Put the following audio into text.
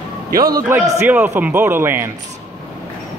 You look like Zero from Borderlands.